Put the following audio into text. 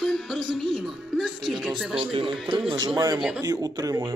Розуміємо, наскільки це важливо. 91,3, нажимаємо і утримуємо.